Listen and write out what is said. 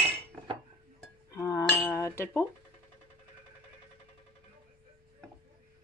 Deadpool.